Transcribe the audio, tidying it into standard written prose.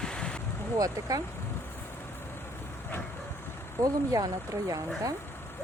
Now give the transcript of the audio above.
Готика, полум'яна троянда.